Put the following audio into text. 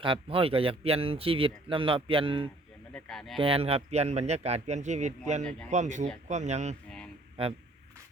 ครับเฮาก็อยากเปลี่ยนชีวิตนำเนาะเปลี่ยน เปลี่ยนบรรยากาศเนี่ย แม่นครับเปลี่ยนบรรยากาศเปลี่ยนชีวิตเปลี่ยนความสุขความหยัง แม่น ครับ